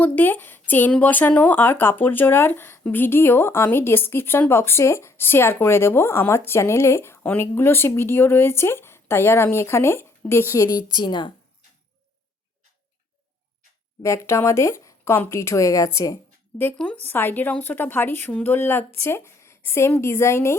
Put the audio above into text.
মধ্যে চেন বসানো আর কাপড় জোড়ার ভিডিও আমি ডেসক্রিপশান বক্সে শেয়ার করে দেব। আমার চ্যানেলে অনেকগুলো সে ভিডিও রয়েছে, তাই আর আমি এখানে দেখিয়ে দিচ্ছি না। ব্যাগটা আমাদের কমপ্লিট হয়ে গেছে। দেখুন, সাইডের অংশটা ভারী সুন্দর লাগছে, সেম ডিজাইনেই।